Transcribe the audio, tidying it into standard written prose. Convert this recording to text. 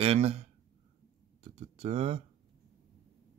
N.